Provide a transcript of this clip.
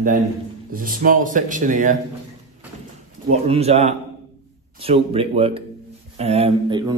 Then there's a small section here what runs out through brickwork. It runs.